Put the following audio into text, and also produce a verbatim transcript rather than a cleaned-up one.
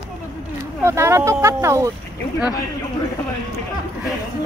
어, 나랑 똑같다, 옷.